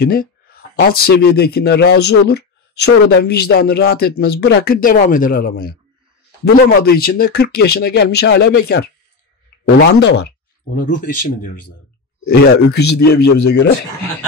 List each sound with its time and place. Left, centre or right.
0.0 s speech: left
10.8 s speech: left
12.6 s speech: left